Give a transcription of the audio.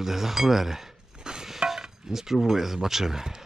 Za cholerę. No spróbuję, zobaczymy.